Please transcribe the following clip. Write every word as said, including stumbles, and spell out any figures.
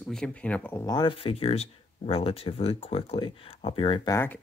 We can paint up a lot of figures relatively quickly. I'll be right back.